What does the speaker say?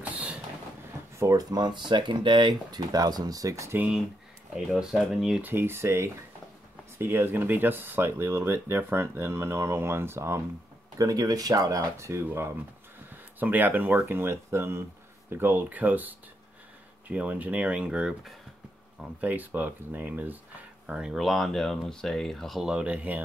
Fourth month, second day, 2016, 8:07 UTC. This video is going to be just slightly a little bit different than my normal ones. I'm going to give a shout out to somebody I've been working with on the Gold Coast Geoengineering Group on Facebook. His name is Ernie Rolando, and we'll say hello to him.